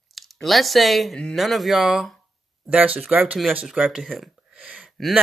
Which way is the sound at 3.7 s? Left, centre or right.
Centre.